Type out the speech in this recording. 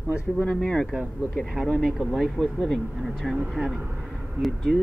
Most people in America look at how do I make a life worth living and retirement worth having. You do